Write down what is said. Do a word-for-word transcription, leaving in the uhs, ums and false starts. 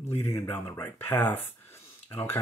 leading him down the right path, and all kinds.